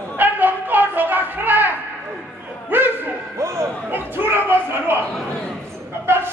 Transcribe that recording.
Enomqondo kaKristu. Wizwe ukuthula bazalwane.